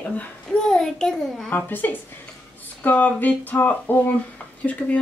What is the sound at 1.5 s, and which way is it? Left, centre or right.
A woman's voice, left.